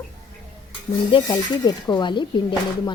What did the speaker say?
ముందే కలిపి పెట్టుకోవాలి పిండి అనేది.